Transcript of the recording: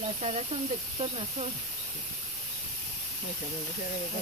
Las alas son de tornasol.